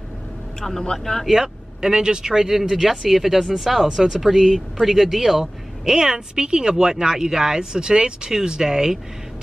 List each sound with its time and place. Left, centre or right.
0.6 s speech: centre
1.2 s speech: centre